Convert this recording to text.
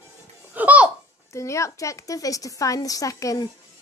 Oh! The new objective is to find the second.